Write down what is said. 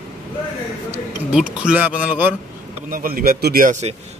বুট খোলা আপোনালোকৰ লিভাৰটো দিয়া আছে।